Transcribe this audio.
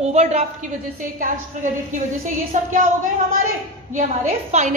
Overdraft की वजह से, कैश क्रेडिट की वजह से, ये सब क्या हो गए हमारे, ये हमारे फाइनेंस।